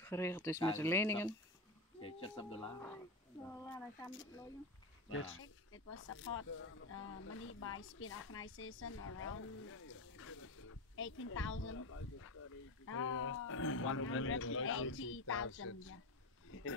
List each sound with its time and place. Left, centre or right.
0.0 s speech: centre
3.6 s speech: centre
5.1 s speech: left